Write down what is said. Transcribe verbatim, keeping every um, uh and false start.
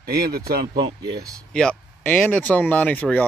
And it's on pump gas. Yep. And it's on ninety-three.